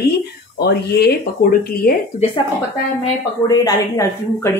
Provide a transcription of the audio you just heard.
और ये पकोड़ों के लिए। तो जैसे आपको पता है मैं पकोड़े डायरेक्टली डालती हूँ कड़ी।